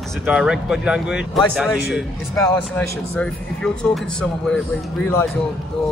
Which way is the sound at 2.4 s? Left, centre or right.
Centre.